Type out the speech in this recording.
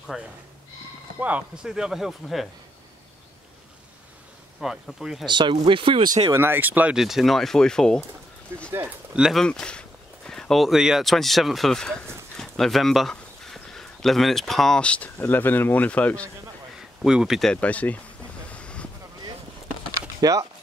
Crater. Wow, I can see the other hill from here. Right, can I pull your head? So if we was here when that exploded in 1944, We'd be dead. 11th or the 27th of November, 11 minutes past 11 in the morning, folks, we would be dead basically. Yeah.